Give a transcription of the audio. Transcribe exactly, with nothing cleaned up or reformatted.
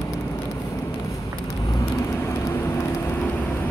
(no speech)